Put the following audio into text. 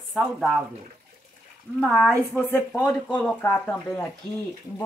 Saudável. Mas você pode colocar também aqui um